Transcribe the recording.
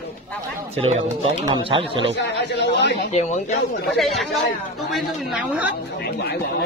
Xe lu là cũng tốt, 5-6 xe lu. Chiều vẫn chết. Tôi bên tôi nào hết.